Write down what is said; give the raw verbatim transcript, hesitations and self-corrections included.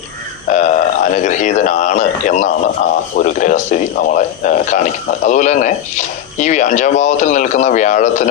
അനുഗ്രഹീതനാണ് എന്നാണ് ആ ഒരു ഗ്രഹസ്ഥിതി നമ്മളെ കാണിക്കുന്നത്. അതുപോലെ തന്നെ ഈ അഞ്ചാം ഭാവത്തിൽ നിൽക്കുന്ന വ്യാഴത്തിന്.